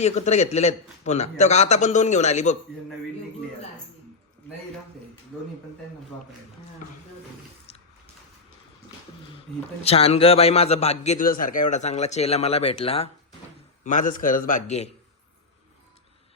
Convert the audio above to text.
एकत्र घेतलेले आहेत पुन्हा. तर आता पण दोन घेऊन आली बघ. हे नवीन निघली आता. नाही, राहते दोन्ही पण त्यांनाच वापरायला. ही पण. छान ग बाई, माझं भाग्य तुझ्यासारखा एवढा चांगला चेला मला भेटला. माझंच खरंच भाग्य आहे.